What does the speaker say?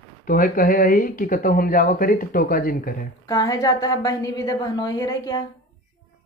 तोहे कहे अही कि कतौ हम जावा करी तो टोका जिन करे। काहे जाता है बहनी बिदे, बहनोई हेरे क्या?